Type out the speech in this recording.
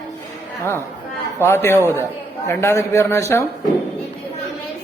ആ, ഫാത്തിഹ ഓതുക. രണ്ടാം തക്ബീറിന് ശേഷം?